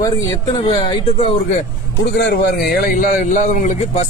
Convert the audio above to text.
பாருங்க எத்தனை ஐட்டத்தை அவருக்கு கொடுக்குறாரு பாருங்க. ஏழை இல்லாதவங்களுக்கு.